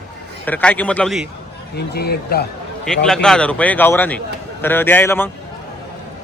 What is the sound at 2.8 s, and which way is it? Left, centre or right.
A man's voice, centre.